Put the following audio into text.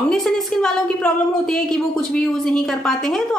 combination skin वालों की problem होती है कि वो कुछ भी यूज नहीं कर पाते हैं, तो